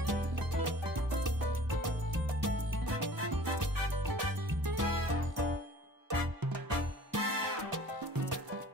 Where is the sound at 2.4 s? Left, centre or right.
Right.